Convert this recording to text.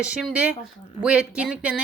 Şimdi bu etkinlikle ne